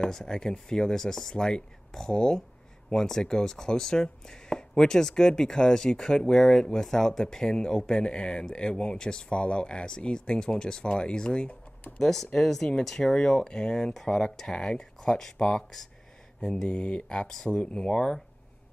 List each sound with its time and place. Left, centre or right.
0.0 s a man's voice: centre